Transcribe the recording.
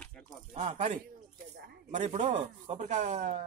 కానీ మరి ఇప్పుడు కొబ్బరికాయ.